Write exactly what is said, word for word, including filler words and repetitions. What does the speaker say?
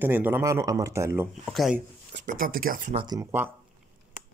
Tenendo la mano a martello, ok? Aspettate che alzo un attimo qua.